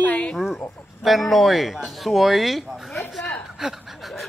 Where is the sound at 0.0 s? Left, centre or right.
Left.